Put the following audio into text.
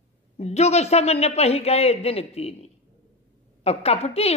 जुग सम निपहि गए दिन तीनी। और कपटी।